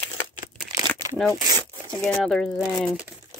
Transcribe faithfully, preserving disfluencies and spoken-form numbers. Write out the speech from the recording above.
Nope. I get another Zane.